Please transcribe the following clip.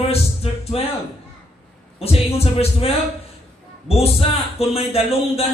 Verse 12. Kung sa ingon sa verse 12, busa kung may dalunggan.